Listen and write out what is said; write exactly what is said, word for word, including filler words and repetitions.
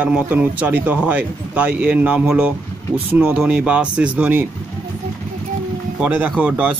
মতন উচ্চারিত হয়, তাই এর নাম হলো উষ্ণধ্বনি বা শ্লেষধ্বনি। পরে দেখো ডয়।